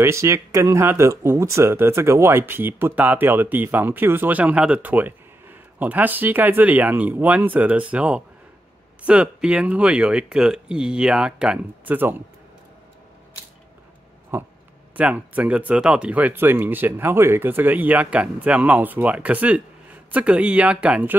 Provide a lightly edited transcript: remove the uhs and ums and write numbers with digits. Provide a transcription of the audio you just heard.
有一些跟它的舞者的这个外皮不搭调的地方，譬如说像它的腿，哦，它膝盖这里啊，你弯折的时候，这边会有一个液压杆，这种，这样整个折到底会最明显，它会有一个这个液压杆这样冒出来。可是这个液压杆就